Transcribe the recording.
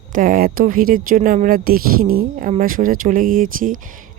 তা এত ভিড়ের জন্য আমরা দেখিনি, আমরা সোজা চলে গিয়েছি।